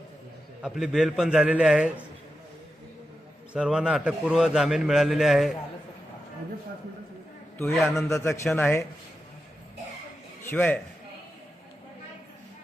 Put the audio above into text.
आपली बेल पण झालेली आहे. सर्वांना अटकपूर्व जामीन मिळालेले आहे. तोही आनंदाचा क्षण आहे. शिवाय.